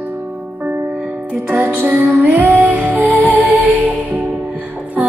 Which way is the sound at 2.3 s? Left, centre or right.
Right.